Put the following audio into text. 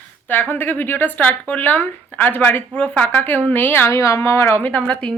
তো এখন থেকে ভিডিওটা স্টার্ট করলাম। আজ বাড়ির পুরো ফাঁকা, কেউ নেই, আমি, মাম্মা আর অমিত, আমরা তিন।